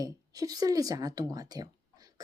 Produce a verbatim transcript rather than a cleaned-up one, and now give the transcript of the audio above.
휩쓸리지 않았던 것 같아요.